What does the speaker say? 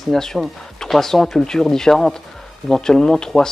Destinations, 300 cultures différentes, éventuellement 300.